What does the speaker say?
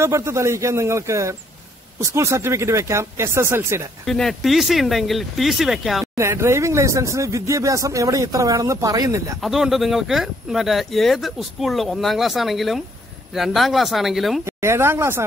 Of birth തെളിയിക്കാൻ നിങ്ങൾക്ക് school certificate വെക്കാം, SSLCയുടെ. പിന്നെ TC ഉണ്ടെങ്കിൽ TC വെക്കാം. പിന്നെ ഡ്രൈവിംഗ് ലൈസൻസിന് വിദ്യാഭ്യാസം എവിടെ ഇത്ര വേണമെന്ന് പറയുന്നില്ല. അതുകൊണ്ട് നിങ്ങൾക്ക് മറ്റേ ഏത് സ്കൂളിൽ ഒന്നാം ക്ലാസ് ആണെങ്കിലും രണ്ടാം ക്ലാസ് ആണെങ്കിലും ഏഴാം ക്ലാസ്.